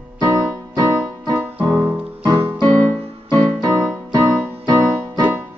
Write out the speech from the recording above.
(no speech)